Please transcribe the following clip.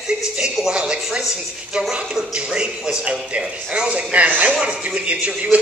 Things take a while. Like, for instance, the rapper Drake was out there, and I was like, man, I want to do an interview with